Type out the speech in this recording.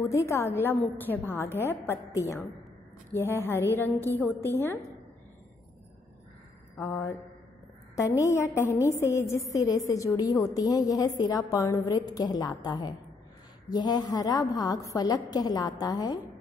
पौधे का अगला मुख्य भाग है पत्तियां। यह हरे रंग की होती हैं और तने या टहनी से ये जिस सिरे से जुड़ी होती हैं यह सिरा पर्णवृत्त कहलाता है। यह हरा भाग फलक कहलाता है।